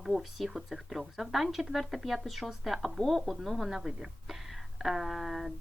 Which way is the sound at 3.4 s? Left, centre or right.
Centre.